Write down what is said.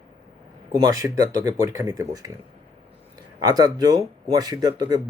কুমার সিদ্ধার্থকে পরীক্ষা নিতে বসলেন। আচার্য কুমার সিদ্ধার্থকে।